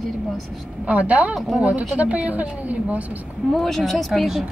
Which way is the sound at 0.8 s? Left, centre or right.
Right.